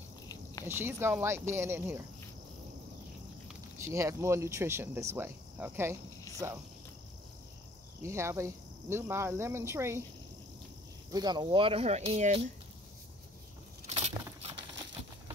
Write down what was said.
And she's going to like being in here. She has more nutrition this way, okay? So you have a new Meyer lemon tree. We're going to water her in.